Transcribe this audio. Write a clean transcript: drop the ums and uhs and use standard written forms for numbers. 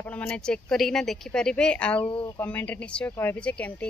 ଆପଣମାନେ ଚେକ୍ କରିକିନା ଦେଖିପାରିବେ ଆଉ କମେଣ୍ଟରେ ନିଶ୍ଚୟ କହିବେ ଯେ କେମିତି।